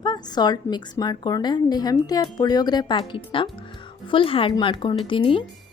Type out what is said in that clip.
Salt mix ಮಾಡಿಕೊಂಡೆ. And MTR puliyogare ಪ್ಯಾಕೆಟ್ನ full add ಮಾಡ್ಕೊಂಡಿದ್ದೀನಿ.